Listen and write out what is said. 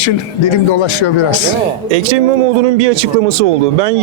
Için dilim dolaşıyor biraz. Ekrem İmamoğlu'nun bir açıklaması oldu. Ben